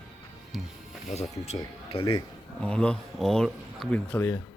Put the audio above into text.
Wasserflugzeug, Talé. อ๋อเหรออ๋อเครื่องบินทะเล